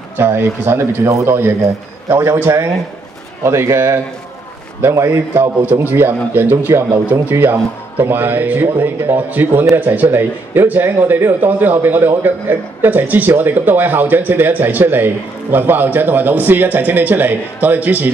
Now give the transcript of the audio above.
就係其實喺裏邊做咗好多嘢嘅。我有請我哋嘅兩位教育部總主任楊總主任、劉總主任同埋主管莫主管一齊出嚟。亦都請我哋呢度當中後邊，我哋可一齊支持我哋咁多位校長，請你一齊出嚟，同埋副校長同埋老師一齊請你出嚟，同我哋主持。